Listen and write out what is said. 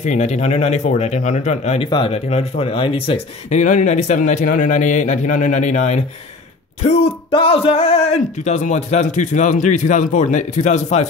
1994, 1995, 1996, 1997, 1998, 1999, 2000, 2001, 2002, 2003, 2004, 2005,